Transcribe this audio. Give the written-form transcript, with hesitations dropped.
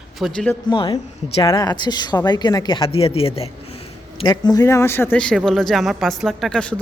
ফজিলতময় যারা আছে সবাইকে নাকি হাদিয়া দিয়ে দেয়। এক মহিলা আমার সাথে, সে বলল যে আমার 5 লাখ টাকা শুধু।